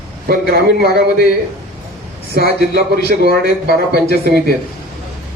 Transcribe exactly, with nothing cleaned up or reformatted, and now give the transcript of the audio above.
पण ग्रामीण भागामध्ये सहा जिल्हा परिषद वॉर्ड आहेत, बारा पंचायत समिती आहेत.